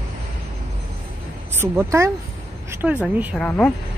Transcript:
Subota je, što je za njih rano.